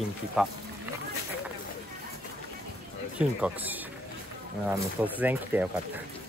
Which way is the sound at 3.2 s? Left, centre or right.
Centre.